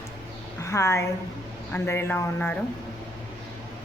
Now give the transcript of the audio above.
Hi, అందరు ఎలా ఉన్నారు?